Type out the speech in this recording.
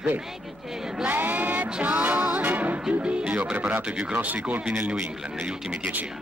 Io ho preparato i più grossi colpi nel New England negli ultimi 10 anni.